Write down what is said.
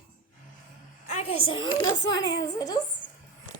Arkadaşlar, onu da sonra yazarız.